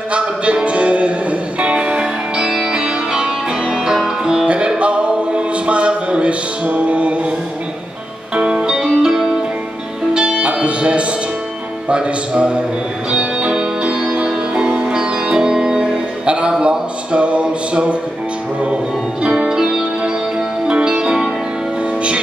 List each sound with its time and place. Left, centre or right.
0.1 s music: right; by 4.1 s centre
4.7 s music: right
8.4 s music: right
10.2 s music: right
11.9 s speech: right
13.1 s music: right
16.3 s music: right
16.6 s a sound: right
19.2 s music: right
19.5 s music: centre
20.0 s music: right